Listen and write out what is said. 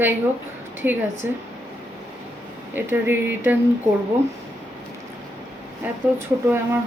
যাই হোক, ঠিক আছে, এটা রিটার্ন করব। এত ছোট আমার।